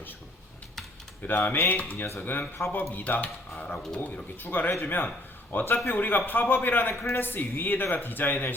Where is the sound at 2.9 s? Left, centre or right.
Left.